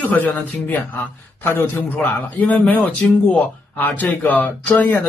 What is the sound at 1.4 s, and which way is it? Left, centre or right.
Speech, left.